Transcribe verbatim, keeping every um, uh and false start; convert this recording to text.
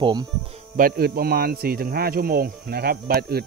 ผม แบตอึดประมาณ สี่ถึงห้า ชั่วโมงนะครับแบตอึด